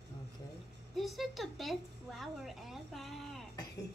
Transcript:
Okay. This is the best flower ever.